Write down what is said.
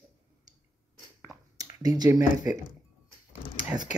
DJ Method has kept.